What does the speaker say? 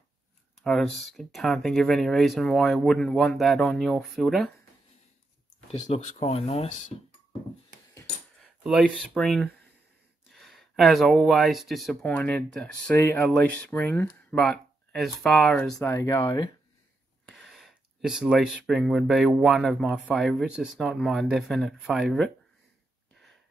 I just can't think of any reason why you wouldn't want that on your filter. Just looks quite nice. Leaf spring. As always, disappointed to see a leaf spring, but as far as they go, this leaf spring would be one of my favourites. It's not my definite favourite.